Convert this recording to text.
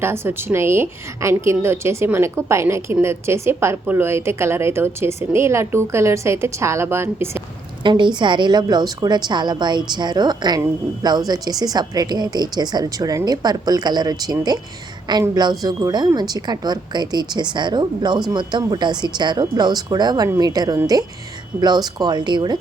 బుటాస్ వచ్చినాయి. అండ్ కింద వచ్చేసి మనకు పైన కింద వచ్చేసి పర్పుల్ అయితే కలర్ అయితే వచ్చేసింది. ఇలా టూ కలర్స్ అయితే చాలా బాగా అనిపిస్తాయి. అండ్ ఈ శారీలో బ్లౌజ్ కూడా చాలా బాగా ఇచ్చారు. అండ్ బ్లౌజ్ వచ్చేసి సపరేట్గా అయితే ఇచ్చేసారు చూడండి, పర్పుల్ కలర్ వచ్చింది. అండ్ బ్లౌజ్ కూడా మంచి కట్ వర్క్ అయితే ఇచ్చేసారు. బ్లౌజ్ మొత్తం బుటాస్ ఇచ్చారు. బ్లౌజ్ కూడా 1 మీటర్ ఉంది. బ్లౌజ్ క్వాలిటీ కూడా.